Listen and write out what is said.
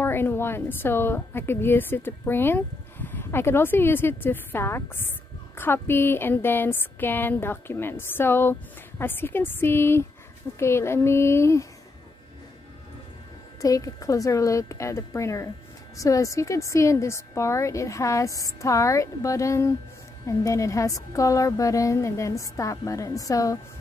4-in-1. So I could use it to print. I could also use it to fax, copy, and then scan documents. So as you can see, okay, let me take a closer look at the printer. So as you can see in this part, it has start button, and then it has color button, and then stop button. So